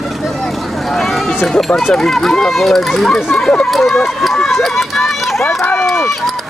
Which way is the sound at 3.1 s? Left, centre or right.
Centre.